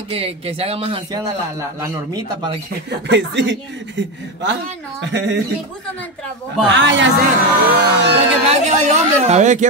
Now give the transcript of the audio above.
Que se haga más anciana la normita para que... Pues sí. ¿Va? Ah, no. Mi gusto no entra vos. Ah, ya sé. Lo que pasa es que soy hombre. A ver, ¿qué?